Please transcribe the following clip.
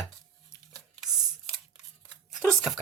Truskawka.